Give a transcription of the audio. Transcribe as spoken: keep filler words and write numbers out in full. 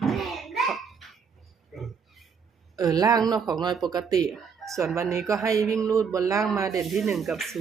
เออล่างเนาะของนอยปกติ ส่วนวันนี้ก็ให้วิ่งรูดบนล่างมาเด่นที่หนึ่งกับ